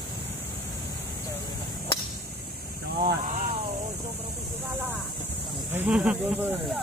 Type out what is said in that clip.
Shot.